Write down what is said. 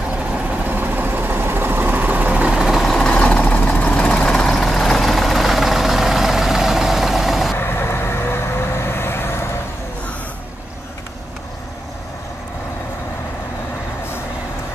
(no speech)